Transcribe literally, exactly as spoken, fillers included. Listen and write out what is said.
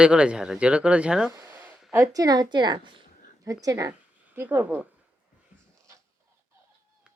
জোরে করে ঝাড়ো, জোরে করে ঝাড়ো। হচ্ছে না, হচ্ছে না, হচ্ছে না, কী করবো?